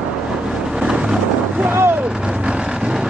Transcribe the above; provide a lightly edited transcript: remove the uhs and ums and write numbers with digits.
Whoa!